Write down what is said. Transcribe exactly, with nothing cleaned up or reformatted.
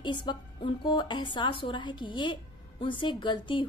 इस वक्त उनको एहसास हो रहा है कि ये उनसे गलती।